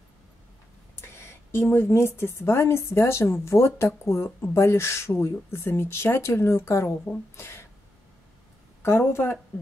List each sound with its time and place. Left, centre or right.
1.0 s a woman's voice: left
8.8 s a woman's voice: left